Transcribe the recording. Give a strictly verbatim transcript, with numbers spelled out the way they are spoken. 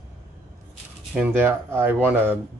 And then I wanna